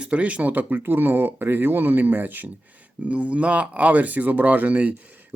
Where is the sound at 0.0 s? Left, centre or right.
Right.